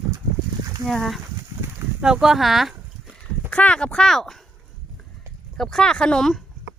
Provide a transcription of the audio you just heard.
เนี่ยค่ะ เราก็หา ค่ากับข้าว กับค่าขนม